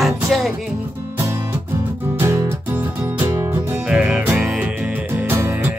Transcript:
Jane. There is.